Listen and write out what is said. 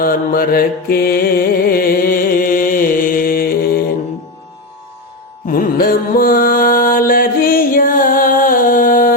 மறக்கேன். முன்னமாலறியா.